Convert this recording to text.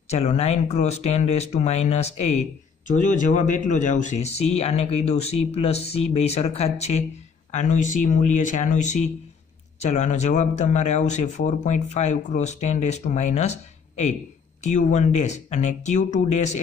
ચાલો, 9 cross 10 raise to -8. જોજો, જવાબ એટલો જ આવશે. સી આને કહી દઉં C plus C, બે સરખા જ છે. આનું સી મૂલ્ય છે, આનું સી. ચાલો, આનો જવાબ તમારે આવશે 4.5 cross 10 raise to -8 Q1 dash અને ક્યુ ટુ ડેશ.